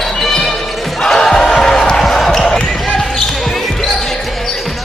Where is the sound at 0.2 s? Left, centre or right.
Centre.